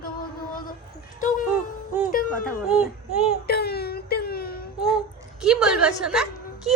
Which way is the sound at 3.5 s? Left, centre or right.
Left.